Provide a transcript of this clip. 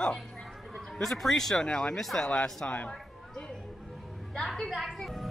Oh, there's a pre-show now. I missed that last time. Dr. Baxter.